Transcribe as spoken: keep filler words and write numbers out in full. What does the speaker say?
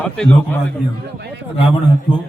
લોકવાદ્ય Ravan હથ્થો.